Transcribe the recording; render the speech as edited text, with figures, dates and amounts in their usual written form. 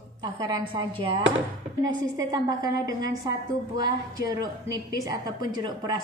Takaran saja. Bunda Siste tambahkanlah dengan satu buah jeruk nipis ataupun jeruk peras.